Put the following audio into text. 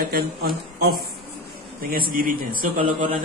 Akan on off dengan sendirinya. So kalau korang